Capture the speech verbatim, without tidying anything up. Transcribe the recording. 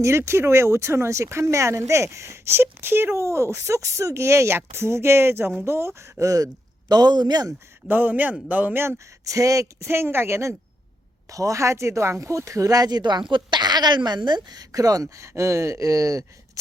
일 킬로그램에 오천 원씩 판매하는데 십 킬로그램 쑥쑥이에 약 두 개 정도 어, 넣으면 넣으면 넣으면 제 생각에는 더하지도 않고 덜하지도 않고 딱 알맞는 그런 어, 어,